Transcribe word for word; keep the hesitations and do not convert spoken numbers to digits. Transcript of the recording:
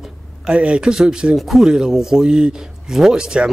ay ka soo iibsadeen Kuuriyada Waqooyi loo isticmaalo.